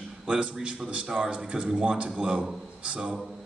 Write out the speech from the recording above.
Let us reach for the stars because we want to glow. So.